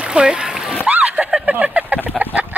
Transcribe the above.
헐.